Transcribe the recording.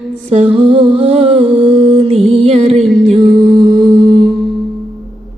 സഹോ നീയറിഞ്ഞോ?